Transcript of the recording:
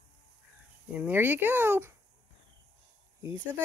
And there you go. He's available.